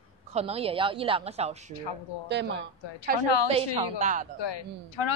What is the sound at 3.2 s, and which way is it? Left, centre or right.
Speech, left.